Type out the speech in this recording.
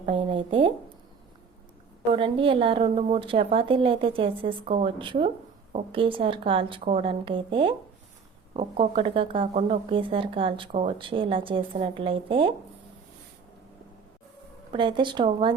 పైన అయితే చూడండి, ఇలా 2-3 చపాతీలు అయితే చేసేసుకోవచ్చు ఒకేసారి కాల్చుకోవడానికైతే. ఒక్కొక్కటిగా కాకుండా ఒకేసారి కాల్చుకోవచ్చు ఇలా చేసినట్లయితే. ఇప్పుడైతే స్టవ్ ఆన్.